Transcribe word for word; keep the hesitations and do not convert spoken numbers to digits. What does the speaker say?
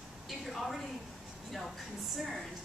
If you're already, you know, concerned.